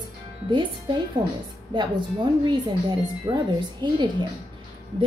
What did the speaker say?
This faithfulness that was one reason that his brothers hated him.